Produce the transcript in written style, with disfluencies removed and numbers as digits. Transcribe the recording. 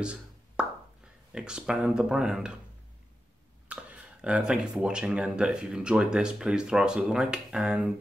Expand the brand. Thank you for watching, and if you've enjoyed this, please throw us a like and